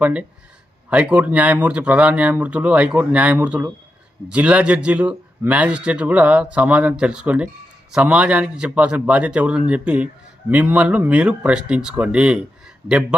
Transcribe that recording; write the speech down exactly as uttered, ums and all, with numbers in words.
చెప్పండి. హైకోర్టు న్యాయమూర్తి, ప్రధాన న్యాయమూర్తులు, హైకోర్టు న్యాయమూర్తులు, జిల్లా జడ్జీలు, మ్యాజిస్ట్రేట్లు కూడా సమాజం తెలుసుకోండి. సమాజానికి చెప్పాల్సిన బాధ్యత ఎవరిదని చెప్పి మిమ్మల్ని మీరు ప్రశ్నించుకోండి. డెబ్బై.